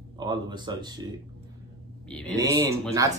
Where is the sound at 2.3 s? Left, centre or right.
Centre.